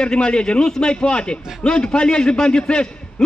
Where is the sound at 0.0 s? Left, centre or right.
Left.